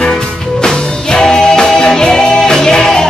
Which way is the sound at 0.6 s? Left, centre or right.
Centre.